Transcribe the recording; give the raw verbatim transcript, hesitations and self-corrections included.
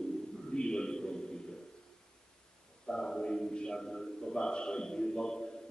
Lírai trombita. A Tábori újság mellett a Bácskai Hírlap.